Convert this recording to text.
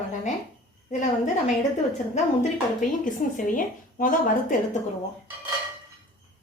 உடனே இதில் வந்து நம்ம எடுத்து வச்சுருந்த முந்திரி பருப்பையும் கிஸ்மிஸையும் வறுத்து எடுத்துக்கிடுவோம்.